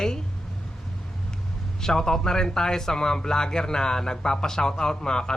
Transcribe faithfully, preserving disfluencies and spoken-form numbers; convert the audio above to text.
Shoutout na rin tayo sa mga vlogger na nagpapa-shoutout, mga.